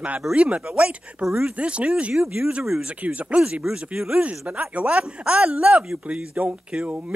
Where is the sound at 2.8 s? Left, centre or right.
Right.